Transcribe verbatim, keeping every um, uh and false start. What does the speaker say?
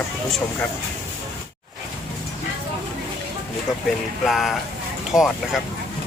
คุณผู้ชมครับ นี่ก็เป็นปลาทอดนะครับ